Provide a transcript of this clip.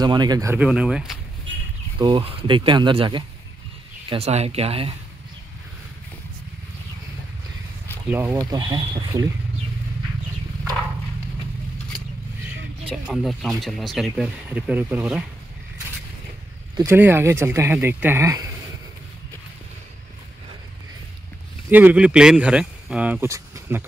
ज़माने के घर भी बने हुए हैं। तो देखते हैं अंदर जाके कैसा है क्या है। खुला हुआ तो है होपफुली। अच्छा, अंदर काम चल रहा है इसका, रिपेयर हो रहा है। तो चलिए आगे चलते हैं, देखते हैं। ये बिल्कुल ही प्लेन घर है, कुछ।